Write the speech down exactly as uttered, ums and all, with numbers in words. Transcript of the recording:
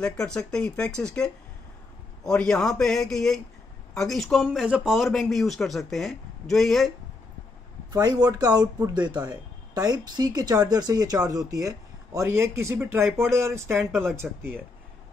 Select कर सकते हैं इफेक्ट्स इसके। और यहाँ पे है कि ये अगर इसको हम as a power bank भी यूज़ कर सकते हैं, जो ये फाइव what का आउटपुट देता है। टाइप सी के चार्जर से ये चार्ज होती है और ये किसी भी ट्राइपॉड और स्टैंड पर लग सकती है।